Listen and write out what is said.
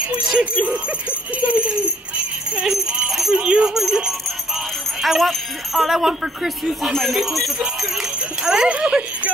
Chicken. For you, for you. All I want for Christmas is my necklace. A ver.